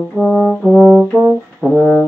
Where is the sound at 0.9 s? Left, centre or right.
Centre.